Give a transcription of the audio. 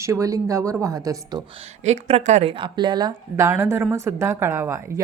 शिवलिंगावर वाहत असतो. एक प्रकारे आपल्याला दानधर्मसुद्धा कळावा.